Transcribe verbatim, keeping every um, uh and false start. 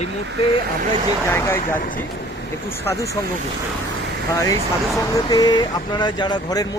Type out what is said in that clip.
এই মুহূর্তে আমরা যে জায়গায় যাচ্ছি একটু সাধু সঙ্গ করতে। আর এই সাধু সঙ্গতে আপনারা যারা ঘরের।